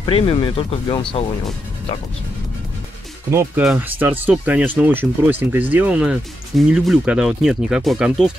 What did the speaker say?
Премиуме, только в белом салоне. Вот так вот. Кнопка старт-стоп, конечно, очень простенько сделана. Не люблю, когда вот нет никакой окантовки.